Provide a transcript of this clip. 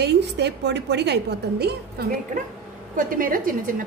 వేయించితే పొడి పొడిగా అయిపోతుంది. ఇక్కడ కొత్తిమీర చిన్న చిన్న